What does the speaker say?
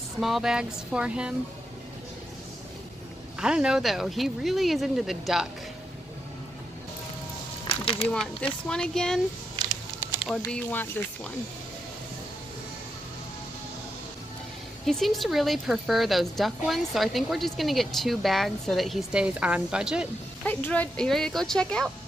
Small bags for him. I don't know though, he really is into the duck. Did you want this one again? Or do you want this one? He seems to really prefer those duck ones, so I think we're just going to get two bags so that he stays on budget. Hey, Droid, are you ready to go check out?